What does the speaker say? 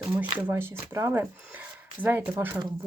Тому що ваші справи, знаєте, ваша робота.